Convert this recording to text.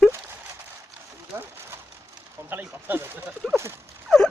உன் தலைக்கு பத்தாது.